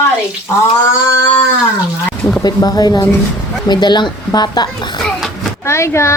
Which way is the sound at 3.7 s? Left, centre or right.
Left.